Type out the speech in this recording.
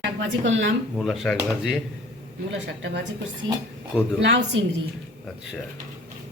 শাক ভাজি করলাম। মূলা শাক ভাজি। মূলা শাকটা ভাজি করছি। কদু। লাউ চিংড়ি। আচ্ছা।